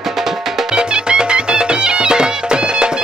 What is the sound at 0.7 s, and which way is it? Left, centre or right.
Music, right.